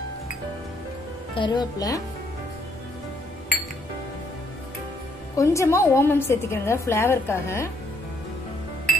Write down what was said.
கருவேப்பிலை, கொஞ்சமாக ஓமம் சேர்த்துக்கிறேங்க ஃப்ளேவருக்காக.